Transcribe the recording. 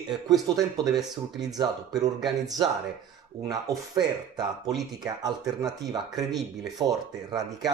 Questo tempo deve essere utilizzato per organizzare una offerta politica alternativa credibile, forte, radicale.